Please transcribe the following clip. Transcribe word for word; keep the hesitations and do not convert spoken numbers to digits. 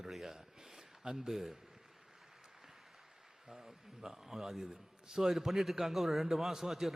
என்னுடைய அன்பு அஹ், அது இது. ஸோ இது பண்ணிட்டு இருக்காங்க. ஒரு ரெண்டு மாதம் ஆச்சு.